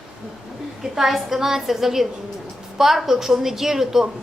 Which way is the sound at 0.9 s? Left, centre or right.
Centre.